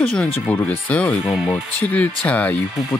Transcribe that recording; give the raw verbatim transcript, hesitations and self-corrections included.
주는지 모르겠어요. 이건 뭐 칠 일차 이후부터.